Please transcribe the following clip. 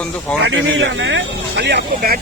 ಒಂದು ಫೌಂಟೇನ್ ಇದೆ. खाली आपको बैग।